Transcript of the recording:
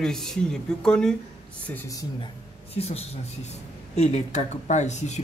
Le signe le plus connu, c'est ce signe-là, 666. Et il est quelque part ici sur